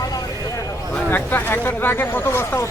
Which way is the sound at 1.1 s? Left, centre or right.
Left.